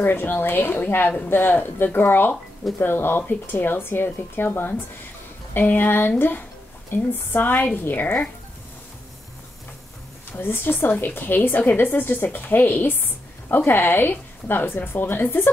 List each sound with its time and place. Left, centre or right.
0.0 s a woman's voice: left
10.3 s a woman's voice: left